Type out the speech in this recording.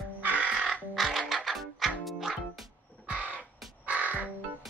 (no speech)